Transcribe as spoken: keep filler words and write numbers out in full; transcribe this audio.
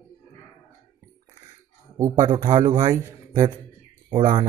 ऊपर उठा लो भाई, फिर उड़ाना।